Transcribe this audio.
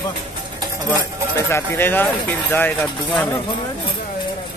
अब पैसा तिरेगा, फिर जाएगा दुबई में।